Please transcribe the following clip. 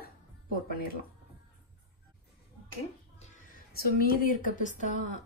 போர் பண்ணிடலாம். Okay, so மீதி இருக்க பிஸ்தா.